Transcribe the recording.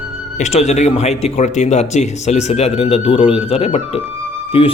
ಎಷ್ಟೋ ಜನರಿಗೆ ಮಾಹಿತಿ ಕೊರತೆಯಿಂದ ಅರ್ಜಿ ಸಲ್ಲಿಸದೆ ಅದರಿಂದ ದೂರ ಉಳಿದಿರ್ತಾರೆ. But PUC.